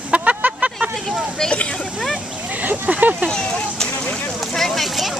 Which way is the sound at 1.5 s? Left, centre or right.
Left.